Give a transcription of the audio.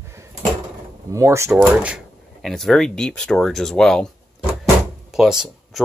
More storage, and it's very deep storage as well. Plus